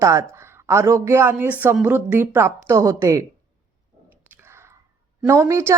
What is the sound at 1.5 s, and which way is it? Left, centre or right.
Speech, right.